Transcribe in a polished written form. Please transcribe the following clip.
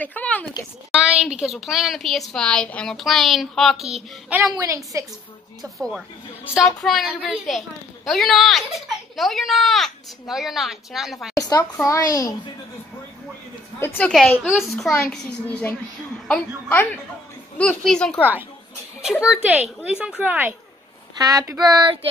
Come on, Lucas. Crying because we're playing on the PS5 and we're playing hockey and I'm winning 6-4. Stop crying on your birthday. No, you're not. No, you're not. No, you're not. You're not in the final. Stop crying. It's okay. Lucas is crying because he's losing. Lucas, please don't cry. It's your birthday. Please don't cry. Happy birthday.